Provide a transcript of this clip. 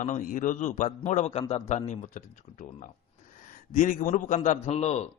మనం ఈరోజు 13వ కందార్థాన్ని ముచ్చటించుకుంటూ ఉన్నాం. దీనికి మునుపు కందార్థంలో